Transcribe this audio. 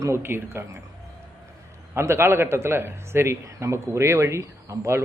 நோக்கி இருக்காங்க. அந்த காலகட்டத்தில் சரி, நமக்கு ஒரே வழி அம்பாள்.